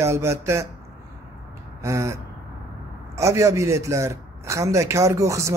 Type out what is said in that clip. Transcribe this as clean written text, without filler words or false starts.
Albatta aviabiletlar hamda kargo xizmati.